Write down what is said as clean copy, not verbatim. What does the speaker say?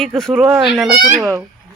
ಈಗ ಶುರು ಅನ್ನೆಲ್ಲ ಶುರು.